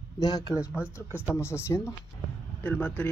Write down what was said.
Deja que les muestro qué estamos haciendo. Del material.